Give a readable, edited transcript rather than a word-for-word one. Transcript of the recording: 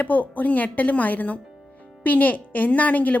അപ്പോൾ ഒരു ഞെട്ടലുമായിരുന്നു. പിന്നെ എന്നാണെങ്കിലും.